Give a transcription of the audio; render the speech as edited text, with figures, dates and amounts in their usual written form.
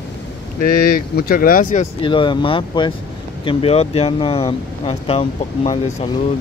Muchas gracias. Y lo demás, pues, que envió Diana ha estado un poco mal de salud.